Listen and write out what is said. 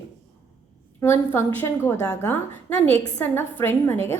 ಒಂದು ಫಂಕ್ಷನ್ಗೆ ಹೋದಾಗ ನಾನು ಎಕ್ಸನ್ನು ಫ್ರೆಂಡ್ ಮನೆಗೆ.